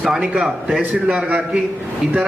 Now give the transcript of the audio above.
స్థానిక తహసీల్దార్ గారికి, ఇతర